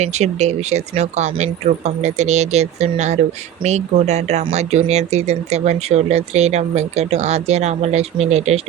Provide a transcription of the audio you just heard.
Friendship day విషెస్ను comment రూపంలో తెలియజేస్తున్నారు. మీకు కూడా drama junior season 7 షోలో శ్రీరామ్ వెంకట్, ఆద్య రామలక్ష్మి లేటెస్ట్.